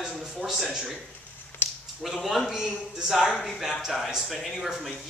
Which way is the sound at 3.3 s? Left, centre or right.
Centre.